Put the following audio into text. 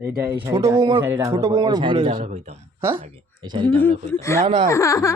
এইটা এই ছোট বৌমার ভুল হয়ে গেছে। আমরা কইতাম। হ্যাঁ? আগে এই শাড়িটা আমরা কইতাম। না না।